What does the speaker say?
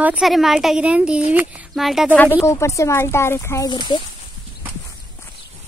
बहुत सारे माल्टा गिरे हैं, दीदी भी माल्टा तो को ऊपर से माल्टा आ रखा है इधर पे।